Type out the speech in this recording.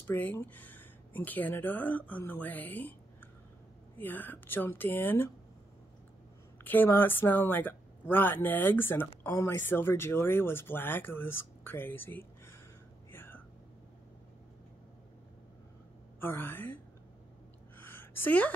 Spring in Canada on the way. Yeah, jumped in. Came out smelling like rotten eggs, and all my silver jewelry was black. It was crazy. Yeah. All right. So yeah.